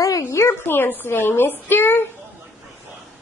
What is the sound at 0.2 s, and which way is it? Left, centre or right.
A woman's voice, left.